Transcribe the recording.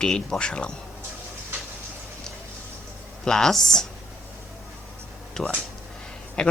8 বসালাম, প্লাস 12। এখন।